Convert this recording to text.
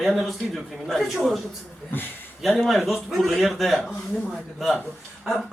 Я не розслідую кримінальні А для чого ви злочини. тут сидите? Я не маю доступу до ЄРДР. А, не маєте Так. доступу. А.